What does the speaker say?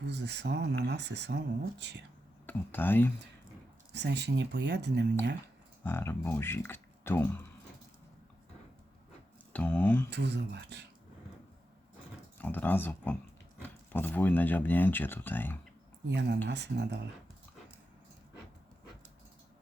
Arbuzy są, ananasy są, łocie. Tutaj. W sensie nie po jednym, nie? Arbuzik tu. Tu. Tu zobacz. Od razu podwójne dziabnięcie tutaj. I ananasy na dole.